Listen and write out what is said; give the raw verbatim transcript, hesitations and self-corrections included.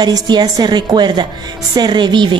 Eucaristía se recuerda, se revive.